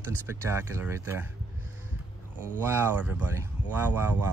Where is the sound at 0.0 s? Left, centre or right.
Centre.